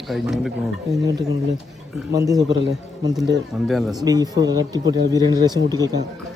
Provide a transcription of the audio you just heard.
കഴിഞ്ഞുകൊണ്ടിരിക്കണുള്ളൂ. കഴിഞ്ഞുകൊണ്ടിരിക്കണല്ലേ. മന്തി സൂപ്പറല്ലേ? മന്തിന്റെ മന്തി നല്ല ബീഫ് അടിപൊളിയാണ്. ബിരിയാണി റൈസും കൂട്ടി കഴിക്കാൻ.